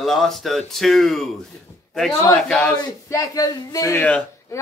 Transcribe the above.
Lost a tooth. Thanks a lot, guys. See ya.